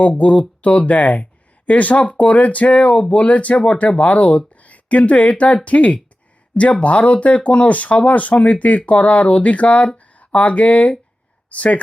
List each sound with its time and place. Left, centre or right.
0.2 s speech: left